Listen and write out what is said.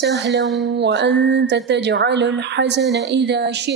سهلا وأنت تجعل الحزن إذا شئت.